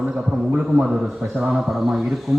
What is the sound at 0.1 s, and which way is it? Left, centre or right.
Speech, centre.